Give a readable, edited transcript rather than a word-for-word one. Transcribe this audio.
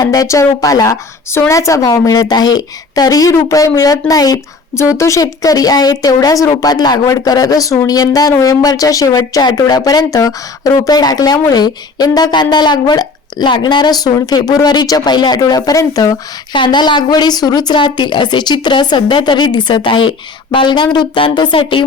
कांद्याच्या रोपाला सोन्याचा भाव मिळत आहे, तरीही रुपये मिळत नाहीत. जो तो शेतकरी आहे तेवढ्याच रोपात लागवड करत असून यंदा नोव्हेंबरच्या शेवटच्या आठवड्यापर्यंत रोपे टाकल्यामुळे यंदा कांदा लागवड लागणार असून फेब्रुवारीच्या पहिल्या आठवड्यापर्यंत कांदा लागवडी सुरूच राहतील असे चित्र सध्या तरी दिसत आहे. बालगान वृत्तांतसाठी.